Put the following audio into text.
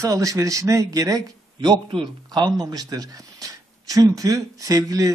Alışverişine gerek yoktur, kalmamıştır. Çünkü sevgili